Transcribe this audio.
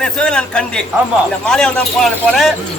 நான் கண்டேன். ஆமா. இந்த மாலையை வந்து போலான்னு போறேன்.